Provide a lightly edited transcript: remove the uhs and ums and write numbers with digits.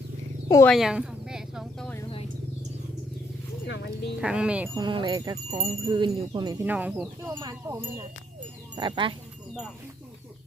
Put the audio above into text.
หัวหยัง แม่สองโต้เลย หนังมันดี ทางแม่ของน้องเลก็กองพื้นอยู่พ่อแม่พี่น้องผู้ ที่ว่ามาผมน่ะ ไปไป บอก